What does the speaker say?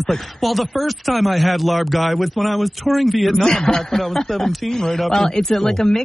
Like, well, the first time I had larb gai was when I was touring Vietnam back when I was 17, right after. Well, it's like a mix.